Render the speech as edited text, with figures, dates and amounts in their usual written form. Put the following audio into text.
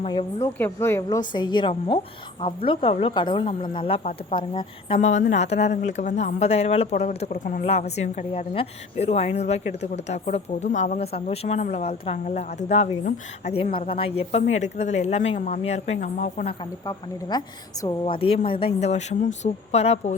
நம்ம எவ்வளோக்கு எவ்வளோ எவ்வளோ செய்கிறோமோ அவ்வளோக்கு அவ்வளோ கடவுள் நம்மளை நல்லா பார்த்துப்பாருங்க. நம்ம வந்து நாத்தனாருங்களுக்கு வந்து 50,000 ரூபாயில் புடவை எடுத்து கொடுக்கணும்லாம் அவசியம் கிடையாதுங்க. வெறும் 500 ரூபாய்க்கு எடுத்து கொடுத்தா கூட போதும். அவங்க சந்தோஷமாக நம்மளை வாழ்த்துறாங்கல்ல, அதுதான் வேணும். அதே மாதிரி தான் நான் எப்போவுமே எடுக்கிறதுல எல்லாமே எங்கள் மாமியாருக்கும் எங்கள் அம்மாவுக்கும் நான் கண்டிப்பாக பண்ணிவிடுவேன். ஸோ அதே மாதிரி தான் இந்த வருஷமும் சூப்பராக போச்சு.